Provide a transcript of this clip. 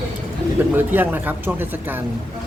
นี่เป็นมื้อเที่ยงนะครับ ช่วงเทศกาล